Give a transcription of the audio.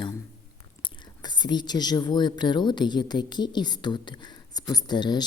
В світі живої природи є такі істоти, спостереження.